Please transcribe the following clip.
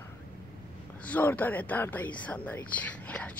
Zorda ve darda insanlar için ilaç.